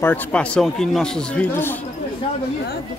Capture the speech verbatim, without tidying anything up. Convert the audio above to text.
Participação aqui em nossos vídeos.